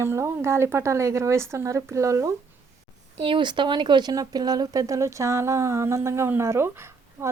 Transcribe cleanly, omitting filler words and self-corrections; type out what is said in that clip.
గాలిపటాలు ఎగురవేస్తున్నారు పిల్లలు. ఈ ఉత్సవానికి వచ్చిన పిల్లలు పెద్దలు చాలా ఆనందంగా ఉన్నారు.